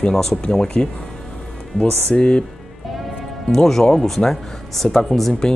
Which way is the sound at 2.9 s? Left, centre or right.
Centre.